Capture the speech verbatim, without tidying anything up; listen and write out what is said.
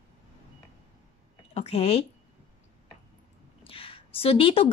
Okay? So, dito